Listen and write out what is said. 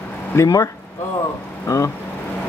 Limor? Oo. Oo.